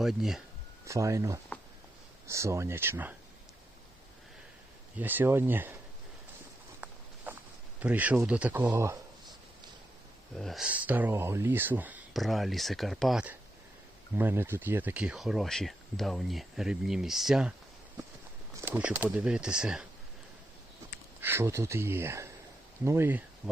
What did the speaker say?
Сьогодні файно сонячно. Я сьогодні прийшов до такого старого лісу, праліси Карпат. У мене тут є такі хороші давні рибні місця. Хочу подивитися, що тут є. Ну і